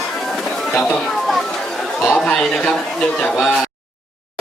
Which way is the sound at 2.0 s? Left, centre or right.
Centre.